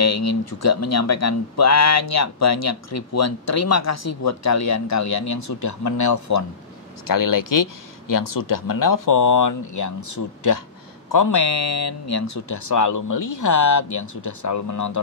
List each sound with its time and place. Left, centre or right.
0.0 s speech: left
7.1 s speech: left